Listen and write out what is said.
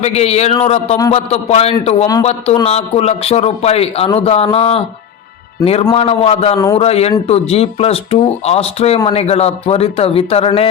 790.94 ಲಕ್ಷ ರೂಪಾಯಿ ಅನುದಾನ. ನಿರ್ಮಾಣವಾದ 108 G+2 ಆಶ್ರಯ ಮನೆಗಳ ತ್ವರಿತ ವಿತರಣೆ.